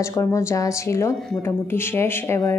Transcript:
কাজকর্ম যা ছিল মোটামুটি শেষ। এবার।